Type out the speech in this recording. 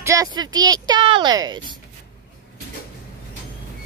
Just $58.